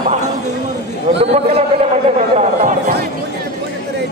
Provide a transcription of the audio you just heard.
రెండు పక్కల ఒకటే మంచి.